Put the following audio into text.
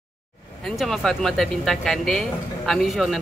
N coma Fatoumata Binta Kande, ami jornalista.